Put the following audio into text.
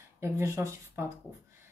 Jak w większości przypadków.